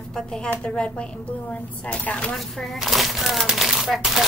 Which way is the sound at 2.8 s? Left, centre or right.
Centre.